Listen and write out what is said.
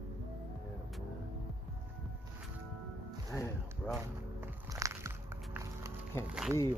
Yeah, man. Damn, bro. Can't believe.